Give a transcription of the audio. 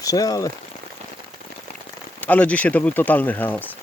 Ale dzisiaj to był totalny chaos.